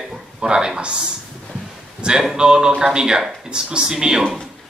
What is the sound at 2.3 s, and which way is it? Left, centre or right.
Speech, right.